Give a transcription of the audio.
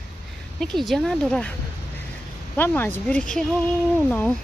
Не ки иҷа надора. Ва маҷбури ки ҳо.